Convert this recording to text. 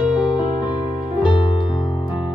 (no speech)